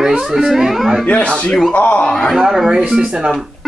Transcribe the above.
Racist, and Yes, you are. I'm not a racist, and I'm.